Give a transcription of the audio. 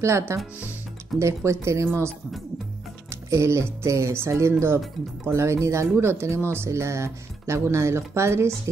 Plata. Después tenemos saliendo por la avenida Luro, tenemos la Laguna de los Padres.